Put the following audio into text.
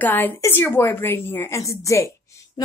Guys, it's your boy Braden here, and today,